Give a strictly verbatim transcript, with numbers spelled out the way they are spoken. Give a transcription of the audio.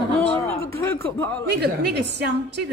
哦，那个太可怕了。那个那个香，这个。